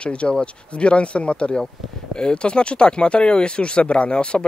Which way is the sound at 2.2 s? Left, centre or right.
Left.